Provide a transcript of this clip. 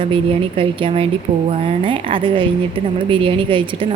ബിരിയാണി കഴിക്കാൻ വേണ്ടി പോവുകയാണ്. അത് കഴിഞ്ഞിട്ട് നമ്മൾ ബിരിയാണി കഴിച്ചിട്ട്.